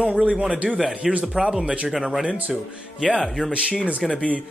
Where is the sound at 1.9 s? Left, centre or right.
Centre.